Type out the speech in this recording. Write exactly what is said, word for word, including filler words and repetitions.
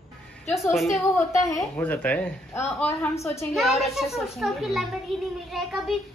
जो सोचते वो होता है. हो जाता है. अ, और हम सोचेंगे और मैं हमेशा अच्छा सोचेंगे. सोचता हूँ कि लैम्बोर्गिनी मिल जाए कभी.